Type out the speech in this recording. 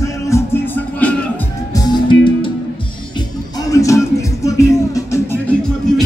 Original.